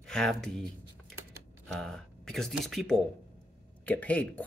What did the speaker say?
Have the, because these people get paid.